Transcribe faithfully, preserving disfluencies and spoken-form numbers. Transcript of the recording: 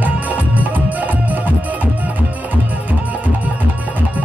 (no speech)